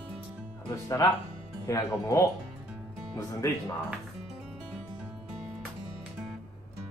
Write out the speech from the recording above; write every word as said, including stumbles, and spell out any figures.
外したらヘアゴムを結んでいきます。